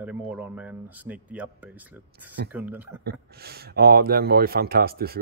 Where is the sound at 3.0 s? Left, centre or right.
Right.